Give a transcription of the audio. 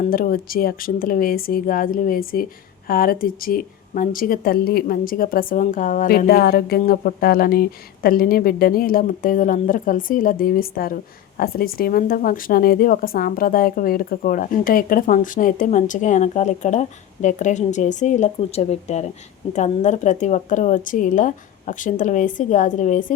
అందరూ వచ్చి అక్షింతలు వేసి, గాజులు వేసి, హారతిచ్చి మంచిగా తల్లి మంచిగా ప్రసవం కావాలని, బిడ్డ ఆరోగ్యంగా పుట్టాలని తల్లిని బిడ్డని ఇలా ముత్తైదులు అందరూ కలిసి ఇలా దీవిస్తారు. అసలు ఈ శ్రీమంతం ఫంక్షన్ అనేది ఒక సాంప్రదాయక వేడుక కూడా. ఇంకా ఇక్కడ ఫంక్షన్ అయితే మంచిగా వెనకాల ఇక్కడ డెకరేషన్ చేసి ఇలా కూర్చోబెట్టారు. ఇంకా అందరూ ప్రతి ఒక్కరు వచ్చి ఇలా అక్షింతలు వేసి, గాజులు వేసి.